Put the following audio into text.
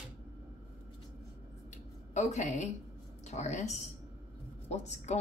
Okay, Taurus, what's going